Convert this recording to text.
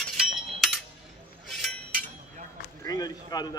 Drängel dich gerade.